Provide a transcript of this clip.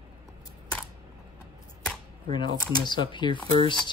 We're gonna open this up here first.